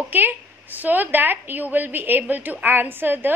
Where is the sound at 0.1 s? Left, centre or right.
Right.